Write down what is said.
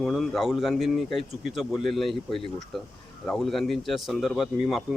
म्हणून राहुल गांधींनी काही चुकीचं बोललेलं नाही, ही पहिली गोष्ट. राहुल गांधींच्या संदर्भात मी माफी.